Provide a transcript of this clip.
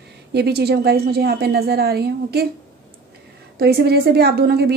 ये भी चीज़ें गाइस मुझे यहाँ पे नज़र आ रही हैं। ओके, तो इसी वजह से भी आप दोनों के बीच।